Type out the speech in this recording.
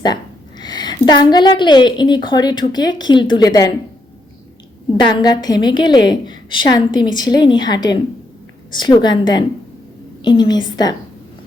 দাঙ্গা লাগলে ইনি ঘরে ঢুকে খিল তুলে দেন। দাঙ্গা থেমে গেলে শান্তি মিছিলে ইনি হাঁটেন, স্লোগান দেন। ইনি মেজদা।